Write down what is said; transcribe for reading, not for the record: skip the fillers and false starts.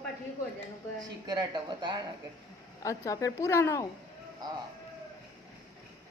ठीक हो जाए। सीक्रेट है, बताना कर। अच्छा, फिर पूरा ना हो। हाँ।